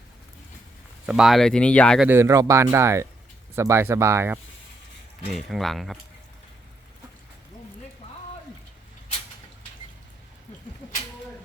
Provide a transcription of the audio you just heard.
สบายเลยทีนี้ยายก็เดินรอบบ้านได้ สบายสบายครับ นี่ข้างหลังครับ